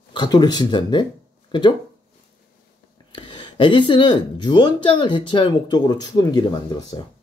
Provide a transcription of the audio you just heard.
가톨릭 신자인데? 그죠? 에디슨은 유언장을 대체할 목적으로 축음기를 만들었어요.